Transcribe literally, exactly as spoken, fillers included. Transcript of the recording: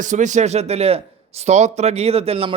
സുവിശേഷത്തിൽ സ്തോത്രഗീതത്തിൽ നമ്മൾ.